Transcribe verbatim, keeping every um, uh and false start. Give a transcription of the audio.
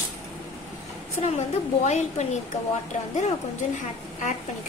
So நம்ம வந்து boil பண்ணியிருக்க வாட்டரை வந்து நம்ம கொஞ்சம் ஆட் ஆட் பண்ணிக்கலாம்.